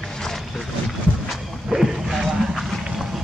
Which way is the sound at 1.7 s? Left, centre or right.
Centre.